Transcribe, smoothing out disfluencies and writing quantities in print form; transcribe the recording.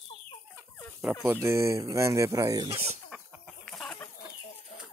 Para poder vender para eles.